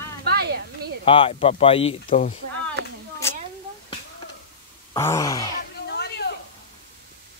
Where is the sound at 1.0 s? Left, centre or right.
Centre.